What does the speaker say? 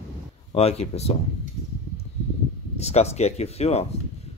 Olha aqui, pessoal. Descasquei aqui o fio, ó.